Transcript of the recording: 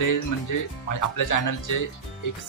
म्हणजे आपल्या चॅनलचे एक.